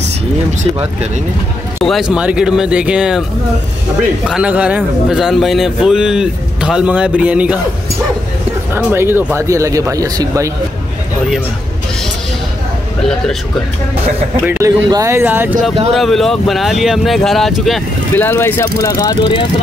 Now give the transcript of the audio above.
CM से बात करेंगे। तो गाइस मार्केट में देखें खाना खा रहे हैं। फैजान भाई ने फुल थाल मंगाया बिरयानी का। फैजान भाई की तो बात ही अलग है भाई, आसिफ भाई और ये मैं, अल्लाह तेरा शुक्र। बेटे गाइस आज का पूरा व्लॉग बना लिया हमने, घर आ चुके हैं। बिलाल भाई से अब मुलाकात हो रही है।